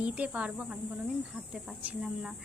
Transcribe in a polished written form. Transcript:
নিতে পারবো আমি কোনোদিন ভাবতে পারছিলাম না।